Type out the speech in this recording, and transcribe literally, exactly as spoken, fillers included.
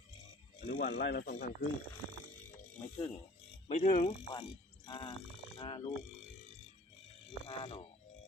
อันนี้วันไร่ละสองถังครึ่ง ไม่ถึง ไม่ถึง วันห้าห้าลูก ห้าโล